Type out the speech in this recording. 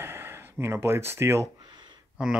You know, blade steel. I don't know.